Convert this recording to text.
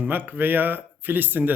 Veya Filistin'de.